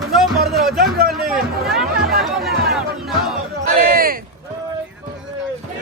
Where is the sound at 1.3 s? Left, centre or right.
Centre.